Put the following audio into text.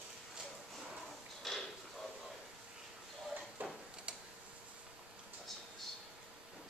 Talk about. All right. I see this.